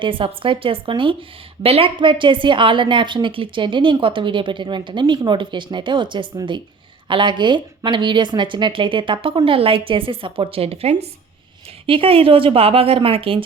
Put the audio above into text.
Subscribe చేసుకొని bell activate చేసి all అనే ఆప్షన్ని క్లిక్ చేయండి. నేను కొత్త వీడియో పెట్టిన వెంటనే మీకు నోటిఫికేషన్ అయితే వచ్చేస్తుంది. అలాగే మన వీడియోస్ నచ్చినట్లయితే తప్పకుండా లైక్ చేసి సపోర్ట్ చేయండి ఫ్రెండ్స్. ఇక ఈరోజు బాబాగారు మనకేం